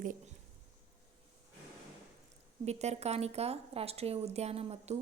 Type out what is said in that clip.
ಭಿತರ್ಕಾನಿಕಾ ರಾಷ್ಟ್ರೀಯ ಉದ್ಯಾನ ಮತ್ತು.